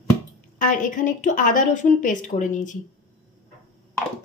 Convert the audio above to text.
আর এখানে একটু আদা রসুন পেস্ট করে নিয়েছি।